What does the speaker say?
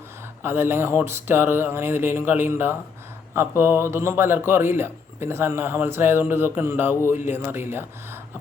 അതല്ലെങ്കിൽ ഹോട്ട്സ്റ്റാർ അങ്ങനെ ഏതിലെങ്കിലും കളി ഉണ്ടോ? അപ്പോൾ ഇതൊന്നും പലർക്കും അറിയില്ല. പിന്നെ സന്നാഹ മത്സരം ആയതുകൊണ്ട് ഇതൊക്കെ ഉണ്ടാവുമോ ഇല്ലയെന്നറിയില്ല.